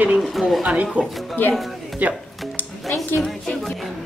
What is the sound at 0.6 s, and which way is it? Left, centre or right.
Speech, right.